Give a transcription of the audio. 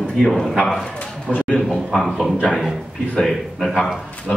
เที่ยวนะครับเพราะเรื่องของความสนใจพิเศษนะครับแล้ว